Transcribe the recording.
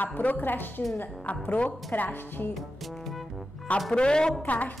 A procrastina... A procrasti... A procrastina...